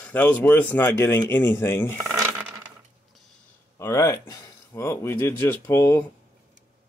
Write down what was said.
That was worth not getting anything. Alright. Well, we did just pull.